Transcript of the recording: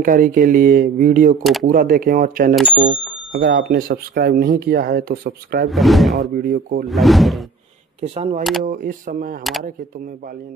जानकारी के लिए वीडियो को पूरा देखें और चैनल को अगर आपने सब्सक्राइब नहीं किया है तो सब्सक्राइब कर लें और वीडियो को लाइक करें। किसान भाइयों, इस समय हमारे खेतों में बालियां।